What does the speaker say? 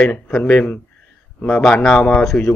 Này, phần mềm mà bạn nào mà sử dụng.